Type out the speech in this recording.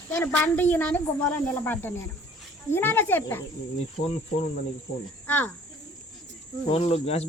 నేను బండి ఈయనని గుమ్మలో నిలబడ్డా. నేను ఈయననే చెప్పా. నీ ఫోన్ ఉందా నీకు? ఫోన్ ఆ. ఫోన్లో గ్యాస్.